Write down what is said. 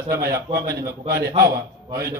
Sema ya kwamba nimekubali hawa waende.